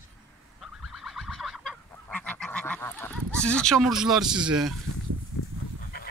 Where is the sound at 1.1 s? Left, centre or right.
Centre.